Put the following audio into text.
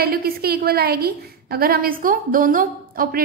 Value किसके equal आएगी, अगर हम इसको दोनों ऑपरेटर।